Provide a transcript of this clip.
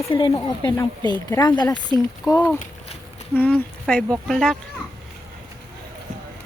Sila na open ang playground alas 5. 5 o'clock.